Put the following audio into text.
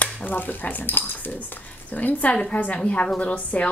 I love the present boxes. So inside the present, we have a little sale.